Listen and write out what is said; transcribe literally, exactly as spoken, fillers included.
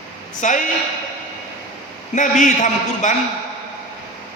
ไซนบีทำกุรบัน